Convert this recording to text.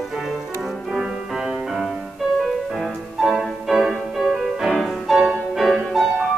(no speech)